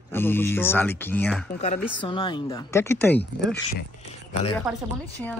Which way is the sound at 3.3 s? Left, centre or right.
Left.